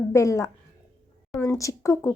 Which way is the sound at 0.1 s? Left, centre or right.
Left.